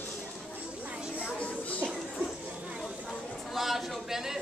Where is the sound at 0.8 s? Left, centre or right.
Right.